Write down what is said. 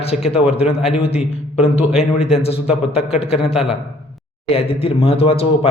शक्यता वर्तवण्यात आली होती, परंतु ऐनवेळी त्यांचासुद्धा पत्ता कट करण्यात आला. यादीतील महत्त्वाचं व.